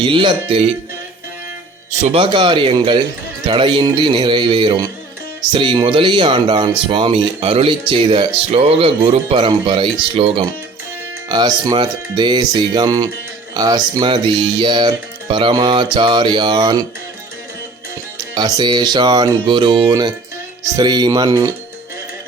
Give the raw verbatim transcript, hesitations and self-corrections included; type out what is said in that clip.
இல்லத்தில் சுபகாரியங்கள் தடையின்றி நிறைவேறும். ஸ்ரீ முதலியாண்டான் சுவாமி அருளிச் செய்த ஸ்லோக குரு பரம்பரை ஸ்லோகம். அஸ்மத் தேசிகம் அஸ்மதீய பரமாச்சாரியான் அசேஷான் குரூன் ஸ்ரீமன்.